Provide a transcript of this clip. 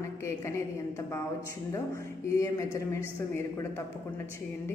మన కేక్ అనేది ఎంత బాగా వచ్చిందో. ఇదే మెజర్మెంట్స్తో మీరు కూడా తప్పకుండా చేయండి.